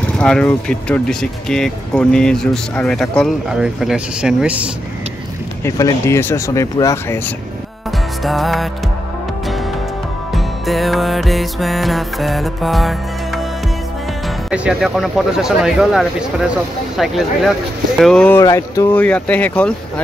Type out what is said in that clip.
আৰু ভিতৰত দিছে কেক, কণী, জুচ আৰু এটা কল। আৰু এইফালে আছে চেণ্ডউইচ, সেইফালে দি আছে, চবেই পূৰা খাই আছে। Start. There were days when I fell apart. ইয়াতে অকণমান ফটো ছেশ্যন হৈ গ'ল আৰু পিছফালে চব চাইক্লিষ্টবিলাক। আৰু ৰাইডটো ইয়াতে শেষ হ'ল।